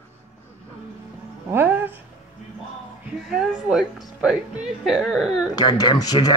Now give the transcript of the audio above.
What? He has like spiky hair. Goddamn shit.